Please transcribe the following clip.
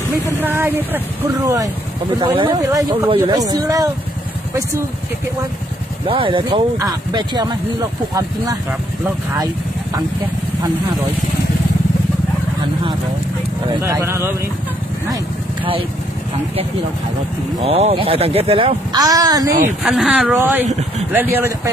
ไม่เป็นไรไม่เป็นไรคนรวย เขามีตังค์แล้ว ไม่เป็นไร เขารวยอยู่แล้ว ไปซื้อแล้ว ไปซื้อเก็บไว้ ได้แล้วเขา อ่ะแบเชื่อไหมนี่เราพูดความจริงนะเราขายตังแก๊ส1,500 1,500 ได้1,500วันนี้ ไม่ขายถังแก๊สที่เราขายเราซื้อ อ๋อขายถังแก๊สไปแล้ว นี่1,500แล้วเดี๋ยวเราจะไป